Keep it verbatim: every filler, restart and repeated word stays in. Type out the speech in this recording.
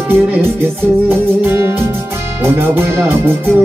Tienes que ser una buena mujer.